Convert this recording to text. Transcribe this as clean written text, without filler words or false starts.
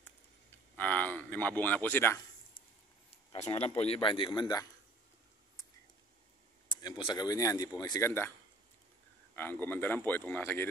May mga bunga na po sila. Kaso nga lang po, yung iba hindi gumanda. Yan po sa gawin niya, hindi po magsiganda. Ang gumanda lang po itong nasa gilid.